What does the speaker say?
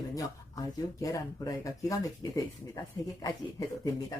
아주 계란 후라이가 기가 막히게 되어 있습니다. 3개까지 해도 됩니다.